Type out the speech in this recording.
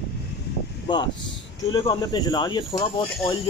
बस चूल्हे को हमने अपने जला लिया, थोड़ा बहुत ऑयल।